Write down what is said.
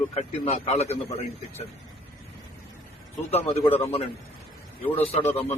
కట్టి నా కాళ్ళ కింద పడండి తెచ్చాను. చూద్దాం, అది కూడా రమ్మనండి, ఎవడొస్తాడో రమ్మనండి.